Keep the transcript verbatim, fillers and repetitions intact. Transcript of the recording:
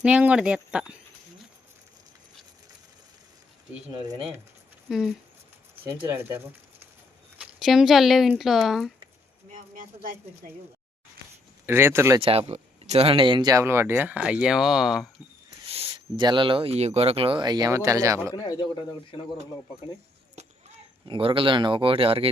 నేను కూడా తెస్తా. తీసినారు కానీ ఉమ్. చెంచులు తేప. చెంచాలు లేవు ఇంట్లో. రేతుల్లో చేపలు చూడండి, ఎన్ని చేపలు పడ్డాయో. అయ్యేమో జల్లలు, ఈ గొరకలు, అయ్యేమో తెల్ల చేపలు. అదొకటి అదొకటి చిన్న గొర్రెలు పక్కనే. గొరకలు చూడండి, ఒక్కొక్కటి అర.